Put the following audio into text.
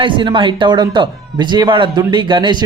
Cinema hit అవడంతో విజయవాడ దుండి గణేష్.